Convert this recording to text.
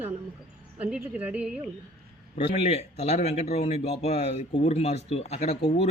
నా నమ్మకం. అన్నింటికి రెడీ అయ్యి ఉన్నాను. ఎమ్మెల్యే తలారి వెంకట్రావుని కొవ్వూరుకు మారుస్తూ అక్కడ కొవ్వూరు.